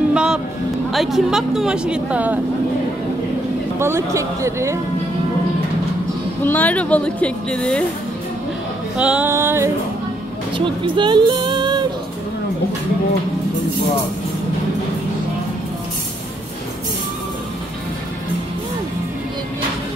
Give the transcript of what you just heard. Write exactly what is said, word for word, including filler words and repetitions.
Kimbap. Ay, kimbap da 맛있겠다. Balık kekleri. Bunlar da balık kekleri. Ay, çok güzeller.